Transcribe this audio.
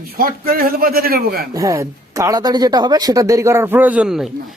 Short করে হলে পরে দেরি করবো কেন? হ্যাঁ, তাড়াতাড়ি যেটা হবে সেটা দেরি করার প্রয়োজন নেই।